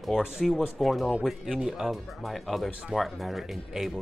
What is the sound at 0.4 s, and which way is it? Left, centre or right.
Speech, centre.